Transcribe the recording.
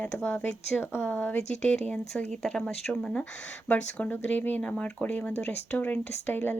ಅಥವಾ ವೆಜಿಟೇರಿಯನ್ಸು ಈ ಥರ ಮಶ್ರೂಮನ್ನು ಬಳಸ್ಕೊಂಡು ಗ್ರೇವಿಯನ್ನು ಮಾಡ್ಕೊಳ್ಳಿ. ಒಂದು ರೆಸ್ಟೋರೆಂಟ್ ಸ್ಟೈಲಲ್ಲಿ.